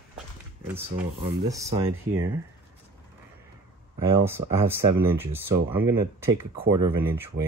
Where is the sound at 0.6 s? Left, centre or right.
Centre.